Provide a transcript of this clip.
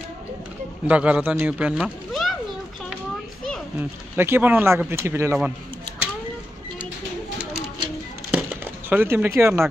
ल गर त new पेनमा। We have new crayons here. ल के बनाउनु लाग्यो पृथ्वीले? ल भन्। I'm making something. छोरी, तिमीले के गर्न?